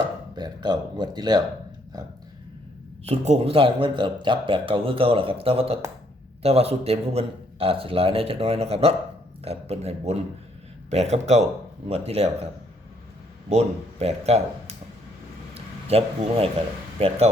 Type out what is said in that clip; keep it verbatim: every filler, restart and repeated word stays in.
แปดเก้างวดที่แล้วครับ สุดโค้งสุดท้ายของมันก็จับแปดเก้าคือเก้าแหละครับ แต่ว่าแต่ว่าสุดเต็มของมันอาจสิหลายในจักหน้อยเนาะครับเนาะครับเพิ่นให้บน แปดกับเก้างวดที่แล้วครับ บนแปดเก้า จับคู่ให้กันแปดเก้า